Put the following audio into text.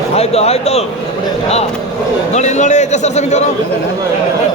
ಆಯ್ತು ಆಯ್ತು. ಹಾಂ, ನೋಡಿ ಇಲ್ಲಿ ನೋಡಿ, ಜಸರ್ ಸಮಿತಿಯವರು.